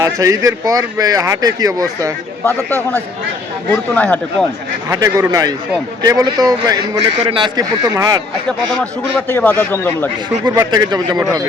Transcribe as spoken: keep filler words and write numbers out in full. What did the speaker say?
আচ্ছা, ঈদের পর এ, হাটে কি অবস্থা? বাজার তো এখন আছে, গরু তো নাই হাটে, কম। হাটে গরু নাই? কম। কে বলে তো এ, মনে করেন আজকে প্রথম হাট। আজকে প্রথম আর শুক্রবার থেকে বাজার জমজম লাগবে। শুক্রবার থেকে জমজমাট হবে।